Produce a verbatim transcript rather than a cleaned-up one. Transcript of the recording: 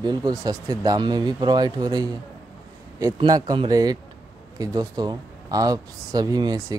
बिल्कुल सस्ते दाम में भी प्रोवाइड हो रही है। इतना कम रेट कि दोस्तों आप सभी में से।